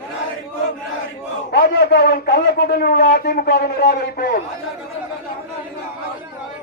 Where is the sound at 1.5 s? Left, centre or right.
Left.